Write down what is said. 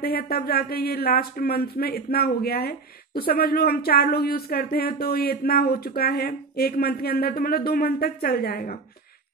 हैं, तब जाके ये लास्ट मंथ में इतना हो गया है। तो समझ लो हम 4 लोग यूज़ करते हैं तो ये इतना हो चुका है एक मंथ के अंदर, तो मतलब 2 मंथ तक चल जाएगा।